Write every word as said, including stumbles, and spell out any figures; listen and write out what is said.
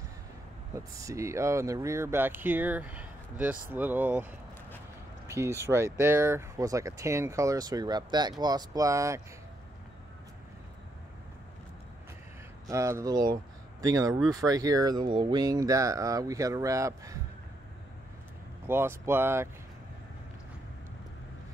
Let's see. Oh, in the rear back here, this little piece right there was like a tan color, so we wrapped that gloss black. Uh, the little thing on the roof right here, the little wing that uh, we had to wrap gloss black.